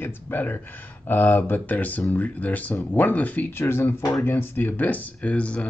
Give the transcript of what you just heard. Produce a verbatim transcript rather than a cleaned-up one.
It's better. Uh, but there's some there's some one of the features in Four Against the Abyss is. Uh,